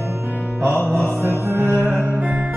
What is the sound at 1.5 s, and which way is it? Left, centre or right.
Music, right.